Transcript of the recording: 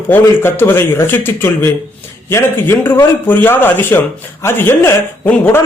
போனில் கத்துவதை ரசித்துச் சொல்வேன். எனக்கு இன்று வரை புரியாத அதிசயம் அது என்ன, உன் உடல்.